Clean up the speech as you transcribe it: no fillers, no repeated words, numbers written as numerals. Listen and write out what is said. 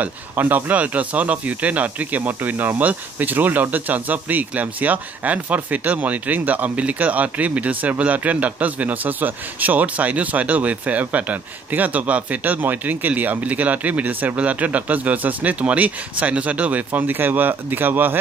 On Doppler ultrasound of uterine artery came out to be normal, which ruled out the chance of pre-eclampsia. And for fetal monitoring, the umbilical artery, middle cerebral artery and ductus venosus showed sinusoidal wave pattern. ठीक है, तो फेटल monitoring के लिए umbilical artery, middle cerebral artery और ductus venosus ने तुम्हारी sinusoidal waveform दिखा हुआ है।